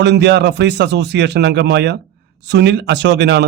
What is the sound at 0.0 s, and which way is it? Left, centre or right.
A man's voice, right.